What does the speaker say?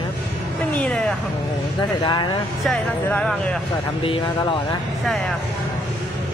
ไม่มีเลยอ่ะ โอ้โหน่าเสียดายนะ ใช่น่าเสียดายมากเลยอ่ะ แต่ทำดีมาตลอดนะ ใช่อ่ะ